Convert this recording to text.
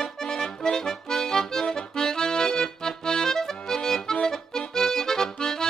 (no speech)